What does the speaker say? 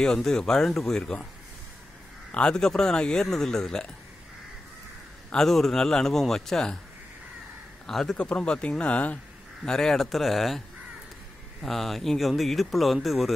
வந்து வழண்டு போயிருக்கோம். அதுக்கப்புறம் நான் ஏறினது இல்லை அதில். அது ஒரு நல்ல அனுபவம் வச்சா. அதுக்கப்புறம் பார்த்திங்கன்னா நிறையா இடத்துல இங்கே வந்து இடுப்பில் வந்து ஒரு